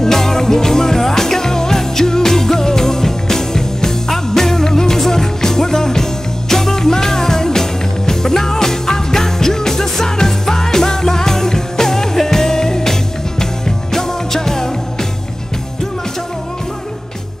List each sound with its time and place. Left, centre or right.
0.0 s music: centre